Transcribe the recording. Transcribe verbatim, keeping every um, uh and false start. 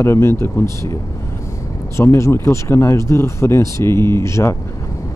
Raramente acontecia. Só mesmo aqueles canais de referência e já.